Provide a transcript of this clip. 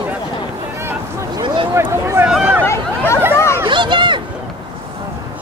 Outside! User!